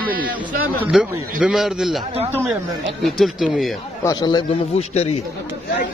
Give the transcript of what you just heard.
بما يرضي الله. 300. 300 ما شاء الله، يبقى ما فيهوش تاريخ.